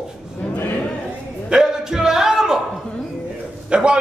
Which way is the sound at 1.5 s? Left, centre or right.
Centre.